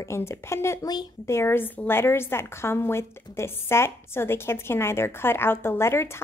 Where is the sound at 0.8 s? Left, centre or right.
Left.